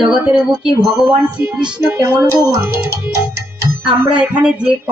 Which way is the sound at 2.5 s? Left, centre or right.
Right.